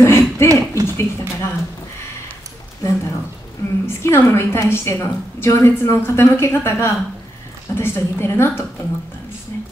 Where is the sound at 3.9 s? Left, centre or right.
Left.